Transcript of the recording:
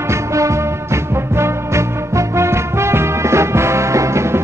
(no speech)